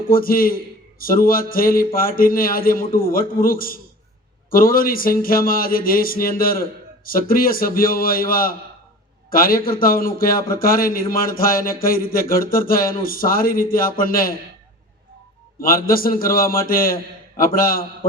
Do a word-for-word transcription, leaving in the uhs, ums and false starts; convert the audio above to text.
લોકોથી શરૂઆત થયેલી પાર્ટીને આજે મોટું વટવૃક્ષ, કરોડોની સંખ્યામાં આજે દેશની અંદર સક્રિય સભ્યો હોય એવા કાર્યકર્તાઓનું કયા પ્રકારે નિર્માણ થાય અને કઈ રીતે ઘડતર થાય એનું સારી રીતે આપણને માર્ગદર્શન કરવા માટે આપણા.